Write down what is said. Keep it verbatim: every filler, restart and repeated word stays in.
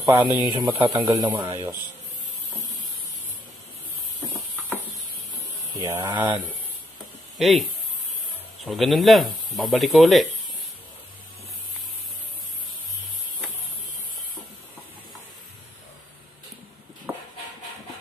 Paano nyo siya matatanggal na maayos. Yan. Okay. So, ganun lang. Babalik ko ulit.